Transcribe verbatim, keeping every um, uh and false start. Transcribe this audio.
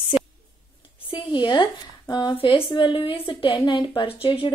See here, uh, face value is ten and purchased.